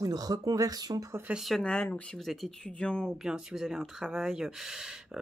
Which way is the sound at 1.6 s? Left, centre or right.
Left.